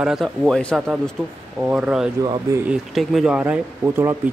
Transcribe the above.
रहा था वो ऐसा था दोस्तों, और जो अभी एक्सटेक में जो आ रहा है वो थोड़ा पीछे।